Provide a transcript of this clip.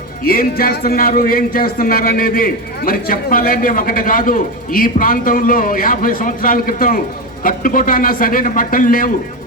ఏం చేస్తున్నారు, ఏం చేస్తున్నారు అనేది మరి చెప్పాలంటే ఒకటి కాదు. ఈ ప్రాంతంలో 50 సంవత్సరాల క్రితం కట్టుకోటాన సరైన బట్టలు లేవు.